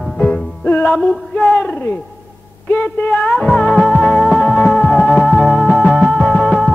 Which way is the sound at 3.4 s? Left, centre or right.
Centre.